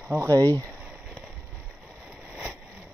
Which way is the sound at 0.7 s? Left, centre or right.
Right.